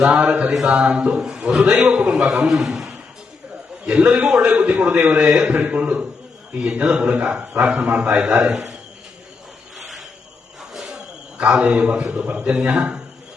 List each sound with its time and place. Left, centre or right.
0.0 s a man's voice: centre
0.3 s a man's voice: right
0.5 s a man's voice: centre
0.9 s a man's voice: centre
2.5 s a man's voice: centre
10.8 s a sound: centre
11.3 s a man's voice: centre